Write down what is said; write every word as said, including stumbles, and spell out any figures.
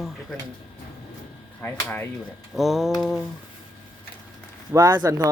ที่เพิ่น ขายขายอยู่เนี่ย โอ้ ว่าสันทอ.